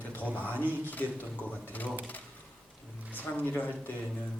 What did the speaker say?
더 많이 기댔던 것 같아요. 사랑니를 할 때는.